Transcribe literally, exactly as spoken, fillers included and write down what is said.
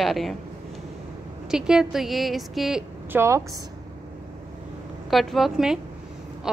आ रहे हैं, ठीक है। तो ये इसके चौक्स कटवर्क में।